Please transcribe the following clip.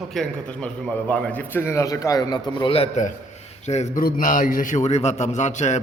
Okienko też masz wymalowane. Dziewczyny narzekają na tą roletę, że jest brudna i że się urywa tam zaczep.